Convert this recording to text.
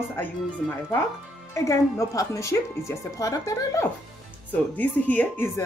I use my Roc. Again, no partnership, it's just a product that I love. So this here is